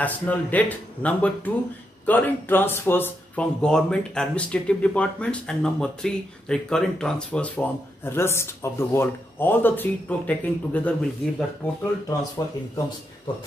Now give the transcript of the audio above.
National debt. Number two, current transfers from government administrative departments, and number three, the current transfers from rest of the world. All the three taken together will give the total transfer incomes. So